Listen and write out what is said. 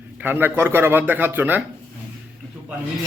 ঠান্ডা করকরা ভাত দেখাচ্ছ না? একটু পানি।